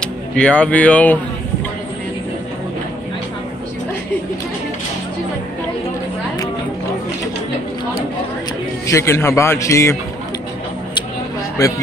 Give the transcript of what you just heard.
Diavolo. Chicken hibachi with